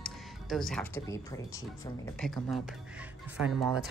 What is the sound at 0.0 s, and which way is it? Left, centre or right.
Speech, centre.